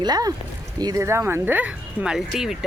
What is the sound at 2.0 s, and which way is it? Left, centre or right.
Speech, centre.